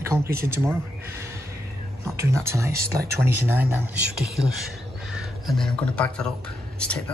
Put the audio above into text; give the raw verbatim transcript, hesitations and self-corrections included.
Concrete in tomorrow. Not doing that tonight. It's like twenty to nine now. It's ridiculous. And then I'm gonna bag that up. Let's take that.